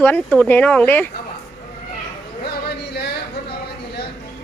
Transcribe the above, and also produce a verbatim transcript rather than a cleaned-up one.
สวนตูดให้น้องเด้ เอาไว้นี่แหละเพิ่นเอาไว้นี่แหละ